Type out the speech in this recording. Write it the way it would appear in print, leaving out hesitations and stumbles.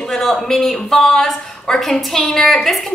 Little mini vase or container. This can